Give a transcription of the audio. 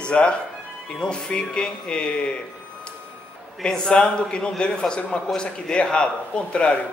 E não fiquem pensando que não devem fazer uma coisa que dê errado. Ao contrário.